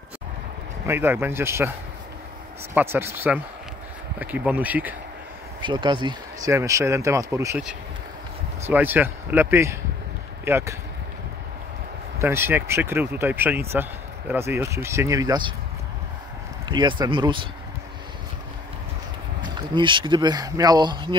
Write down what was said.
No i tak, będzie jeszcze spacer z psem, taki bonusik. Przy okazji chciałem jeszcze jeden temat poruszyć. Słuchajcie, lepiej jak ten śnieg przykrył tutaj pszenicę. Teraz jej oczywiście nie widać. Jest ten mróz. Niż gdyby miało nie